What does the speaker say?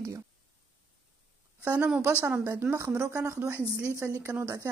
فأنا مباشرة بعد ما خمروا كناخذ واحد الزليفه اللي كنوضع فيها.